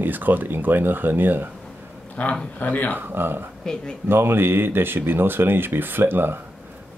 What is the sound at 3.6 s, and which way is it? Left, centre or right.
Speech, centre.